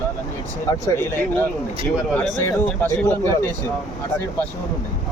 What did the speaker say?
అటు సైడ్. వేల ఎకరాలు ఉన్నాయి. అటు సైడ్ పశువులను కట్టేసి, అటు సైడ్ పశువులు ఉన్నాయి.